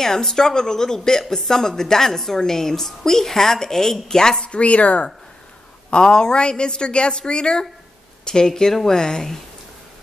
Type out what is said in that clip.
Struggled a little bit with some of the dinosaur names. We have a guest reader. All right, Mr. Guest Reader, take it away.